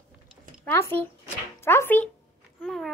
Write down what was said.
Ralphie. Ralphie. Come on, Ralphie.